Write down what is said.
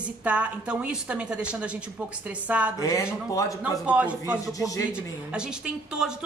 Visitar. Então isso também está deixando a gente um pouco estressado. É, não pode por causa do Covid, de jeito nenhum. A gente tentou de tudo.